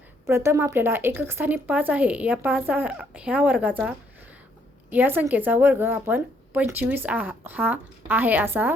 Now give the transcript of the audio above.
प्रथम आपल्याला एकक स्थानी 5 आहे, या 5 ह्या वर्गाचा या संख्येचा वर्ग आपण 25 हा आहे असा.